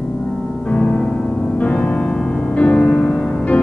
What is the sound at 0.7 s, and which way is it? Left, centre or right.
Music, centre.